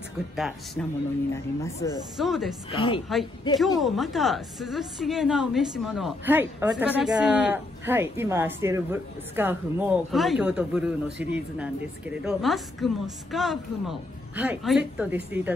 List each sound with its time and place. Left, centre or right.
0.8 s speech: centre
2.7 s speech: centre
3.5 s speech: centre